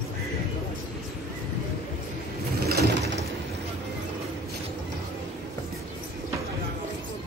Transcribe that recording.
(no speech)